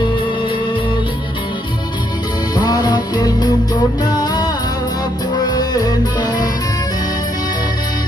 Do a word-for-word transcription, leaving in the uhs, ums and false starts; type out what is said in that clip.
Para ti el mundo nada cuenta.